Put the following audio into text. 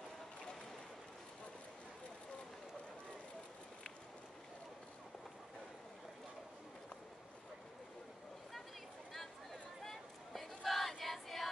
인사드리겠습니다. 둘, 셋. 외국어 안녕하세요.